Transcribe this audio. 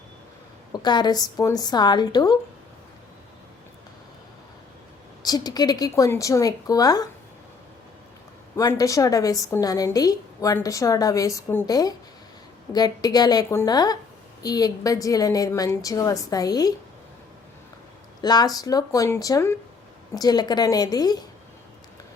ఒక అర spoon salt, చిటికెడికి కొంచెం ఎక్కువ వంట సోడా వేసుకున్నానండి. వంట సోడా వేసుకుంటే గట్టిగా లేకుండా ఈ ఎగ్ బజ్జీలు అనేది మంచిగా వస్తాయి. లాస్ట్లో కొంచెం జీలకర్ర అనేది.